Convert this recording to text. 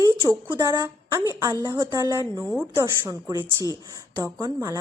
এই চক্ষু দ্বারা আমি আল্লাহ তাআলার নূর দর্শন করেছি। তখন।